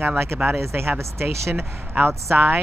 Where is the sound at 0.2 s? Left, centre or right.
Right.